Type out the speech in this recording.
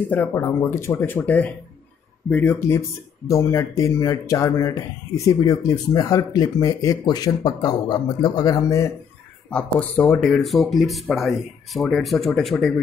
इसी तरह पढ़ाऊँगा कि छोटे छोटे video clips 2 minute, 3 minute, 4 minute, इसी वीडियो क्लिप्स में हर क्लिप में एक क्वेश्चन पक्का होगा। मतलब अगर हमने आपको 100-150 क्लिप्स पढ़ाई, 100-150 छोटे छोटे।